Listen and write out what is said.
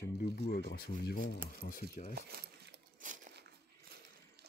Tiennent debout grâce aux vivants, enfin ceux qui restent.